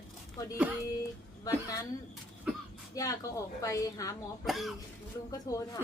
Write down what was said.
พอดีวันนั้น ย่าก็ออกไปหาหมอพอดีลุงก็โทรถาม